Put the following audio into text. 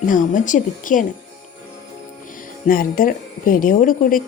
നാമം ജപിക്കുകയാണ്. നാരദർ പേടിയോടുകൂടി.